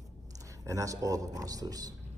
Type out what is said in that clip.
And that's all the monsters.